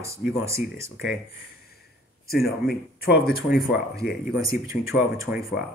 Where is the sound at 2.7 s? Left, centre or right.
Left.